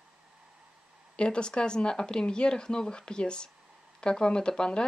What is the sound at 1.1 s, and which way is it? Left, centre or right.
Speech, left.